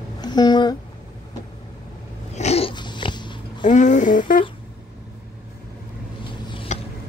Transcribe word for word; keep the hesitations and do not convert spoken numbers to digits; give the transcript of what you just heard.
Mm.